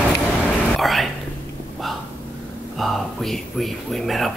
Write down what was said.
All right. Well, we met up.